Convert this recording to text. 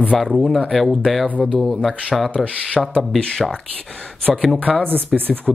Varuna é o Deva do Nakshatra Shatabhishak. Só que no caso específico